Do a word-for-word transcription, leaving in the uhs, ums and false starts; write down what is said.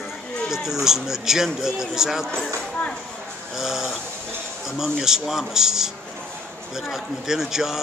That there is an agenda that is out there uh, among Islamists that Ahmadinejad.